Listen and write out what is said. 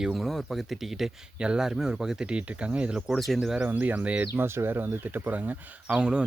இவங்களும் ஒரு பக்கம் திட்டிக்கிட்டு எல்லாருமே ஒரு பக்கம் திட்டிக்கிட்டு இருக்காங்க. இதில் கூட சேர்ந்து வேறு வந்து அந்த ஹெட்மாஸ்டர் வேறு வந்து திட்ட போகிறாங்க. அவங்களும்.